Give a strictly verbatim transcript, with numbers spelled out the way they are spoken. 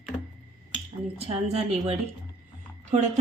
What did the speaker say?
आणि छान झाली वडी. थोडं.